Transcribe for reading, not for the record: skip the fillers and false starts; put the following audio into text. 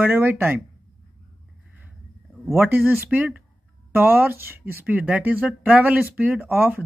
Divided by time. What is the speed? Torch speed, that is the travel speed of